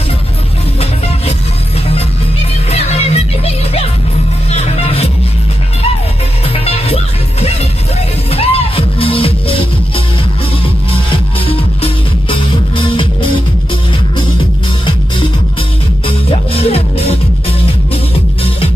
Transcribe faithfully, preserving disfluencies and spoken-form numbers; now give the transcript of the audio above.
If you're feeling it, let me see you jump. One, two, three, four.